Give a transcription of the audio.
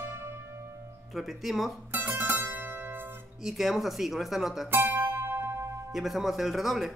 Repetimos. Y quedamos así, con esta nota. Y empezamos a hacer el redoble.